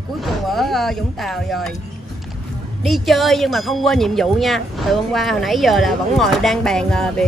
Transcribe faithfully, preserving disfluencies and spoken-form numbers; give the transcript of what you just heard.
Cuối cùng ở Vũng Tàu rồi. Đi chơi nhưng mà không quên nhiệm vụ nha. Từ hôm qua hồi nãy giờ là vẫn ngồi đang bàn về.